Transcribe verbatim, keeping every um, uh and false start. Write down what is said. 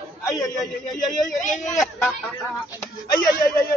Ay, ay, ay, ay, ay, ay, ay, ay, ay, ay, ay, ay, ay.